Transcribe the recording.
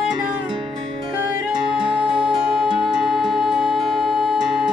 ना करो।